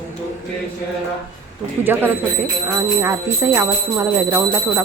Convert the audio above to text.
पूजा करत होते आणि आरतीचाही आवाज तुम्हाला बॅकग्राऊंडला थोडा.